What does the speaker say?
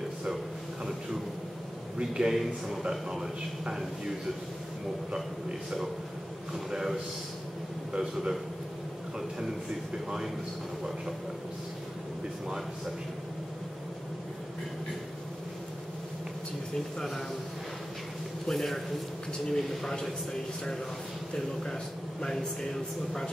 So kind of to regain some of that knowledge and use it more productively. So kind of those were the kind of tendencies behind this kind of workshop. That was at least my perception. Do you think that when they're continuing the projects that you started off, they'll look at many scales of projects?